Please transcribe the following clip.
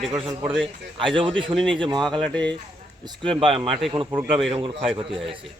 Decoration পড়ে আজ অবধি শুনিনি যে মহাকালহাটে স্কুলের বা মাঠে কোনো প্রোগ্রামে এরকম কোনো ক্ষয়ক্ষতি হয়েছে।